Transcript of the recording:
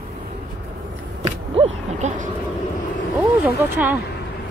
Oh my God. Oh, giống có cha.